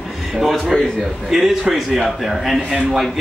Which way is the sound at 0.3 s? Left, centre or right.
Centre.